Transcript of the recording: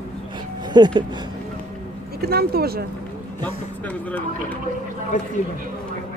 И к нам тоже. Мамка пускай выздоравливает. Спасибо.